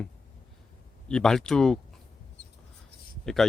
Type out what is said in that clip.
이 말뚝, 그러니까.